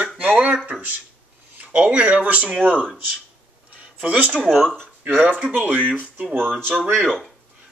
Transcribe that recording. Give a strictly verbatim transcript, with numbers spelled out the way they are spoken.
No actors. All we have are some words. For this to work, you have to believe the words are real.